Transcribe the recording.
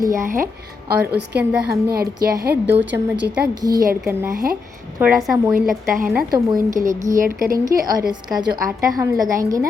लिया है और उसके अंदर हमने ऐड किया है 2 चम्मच जितना घी ऐड करना है। थोड़ा सा मोइन लगता है ना, तो मोइन के लिए घी ऐड करेंगे। और इसका जो आटा हम लगाएंगे ना।